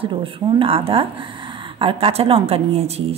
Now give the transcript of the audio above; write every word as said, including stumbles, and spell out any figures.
রসুন, আদা আর কাঁচা লঙ্কা নিয়েছি।